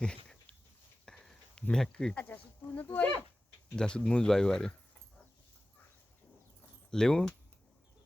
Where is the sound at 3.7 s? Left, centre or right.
Centre.